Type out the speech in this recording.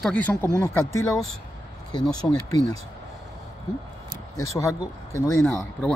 Esto aquí son como unos cartílagos que no son espinas. Eso es algo que no tiene nada, pero bueno.